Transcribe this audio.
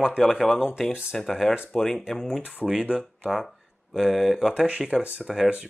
Uma tela que ela não tem 60 Hz, porém é muito fluida, tá? Eu até achei que era 60 Hz.